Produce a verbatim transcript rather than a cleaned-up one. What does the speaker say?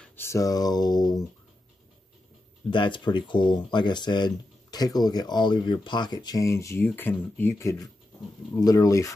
So that's pretty cool. Like I said, take a look at all of your pocket change. You can, you could literally